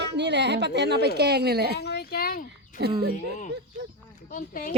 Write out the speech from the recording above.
นี่แหละให้ป้าแตนเอาไปแกงนี่แหละ แกงเลยแกง ต้นเต็ง